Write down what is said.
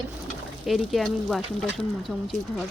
এদিকে আমি বাসন টাসন মোছামুছি, ঘর।